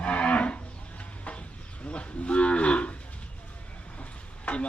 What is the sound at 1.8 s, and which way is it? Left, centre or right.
Livestock, left.